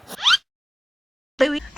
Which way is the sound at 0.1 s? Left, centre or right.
Centre.